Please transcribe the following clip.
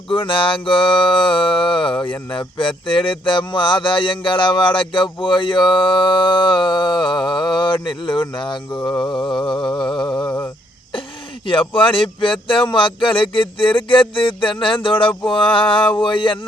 நாங்கோ என்ன பெத்தெடுத்த மாதா எங்களை வடக்க போயோ நில்லு நாங்கோ. எப்பா நீ பெத்த மக்களுக்கு திருக்கத்து தென்னந்தொடப்போம் ஓ என்ன.